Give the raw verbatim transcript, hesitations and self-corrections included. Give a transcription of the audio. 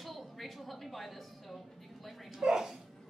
Rachel helped me buy this, so you can blame Rachel.